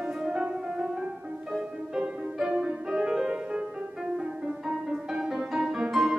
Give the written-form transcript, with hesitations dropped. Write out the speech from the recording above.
(no speech)